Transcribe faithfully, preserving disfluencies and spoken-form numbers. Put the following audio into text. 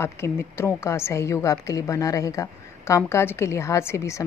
आपके मित्रों का सहयोग आपके लिए बना रहेगा। कामकाज के लिहाज से भी समय।